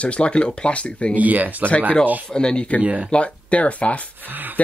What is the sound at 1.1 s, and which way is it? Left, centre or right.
Speech, right.